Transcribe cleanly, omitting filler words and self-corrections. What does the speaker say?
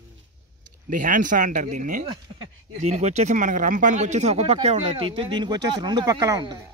The hands అంటారు దీన్ని. దీనికి వచ్చేసి మనకు రంపానికి వచ్చేసి ఒక పక్కే ఉంటుంది టీత్, దీనికి వచ్చేసి రెండు పక్కలా ఉంటుంది.